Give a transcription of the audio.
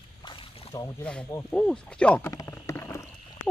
ខ្យងមួយទៀតបងប្អូន អូខ្យង។